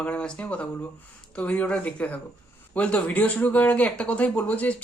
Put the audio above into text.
Match নিয়ে কথা বলবো। তো ভিডিওটা দেখতে থাকো। তো ভিডিও শুরু করার আগে একটা কথাই বলবো যে